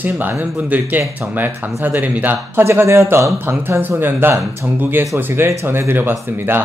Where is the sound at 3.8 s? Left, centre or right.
Right.